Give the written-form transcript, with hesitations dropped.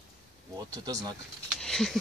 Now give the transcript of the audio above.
Вот это знак.